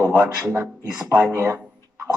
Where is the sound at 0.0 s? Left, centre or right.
Right.